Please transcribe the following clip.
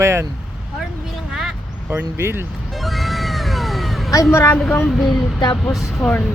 Ba yan? Hornbill nga. Hornbill. Ay, marami kang bill tapos horn.